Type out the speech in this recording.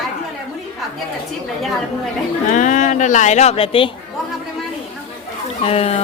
ได้หลายรอบแล้วติ บ่เฮาบ่ได้มานี่ เออ